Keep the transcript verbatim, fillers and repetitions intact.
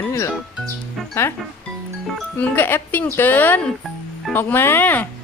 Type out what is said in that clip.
นี่เหรอ ฮะ มึงก็ acting เกิน ออกมา